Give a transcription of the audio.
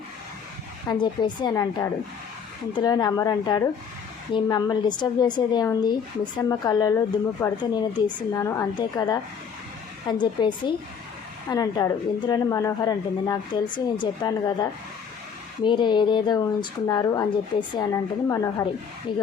అని చెప్పేసి అని అంటాడు. ఇంతలోనే అమర్ అంటాడు, నీ మమ్మల్ని డిస్టర్బ్ చేసేది ఏముంది, మిస్సమ్మ కళ్ళలో దుమ్ము పడితే నేను తీస్తున్నాను అంతే కదా అని చెప్పేసి అని అంటాడు. ఇంతలోనే మనోహర్ అంటుంది, నాకు తెలుసు, నేను చెప్పాను కదా, మీరే ఏదేదో ఊహించుకున్నారు అని చెప్పేసి అని అంటుంది మనోహరి. ఇక.